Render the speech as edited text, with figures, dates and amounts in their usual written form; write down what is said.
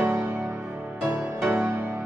(no speech)